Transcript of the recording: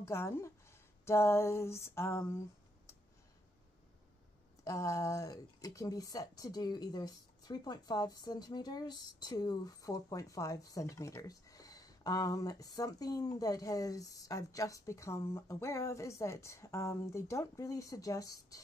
Gun does, it can be set to do either 3.5 centimeters to 4.5 centimeters. Something that I've just become aware of is that they don't really suggest